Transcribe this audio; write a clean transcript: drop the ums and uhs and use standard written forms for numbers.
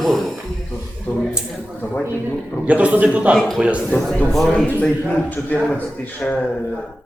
Голову. То давайте, ну, Я просто депутату пояснив. Добавимо в цей пункт 14 ще.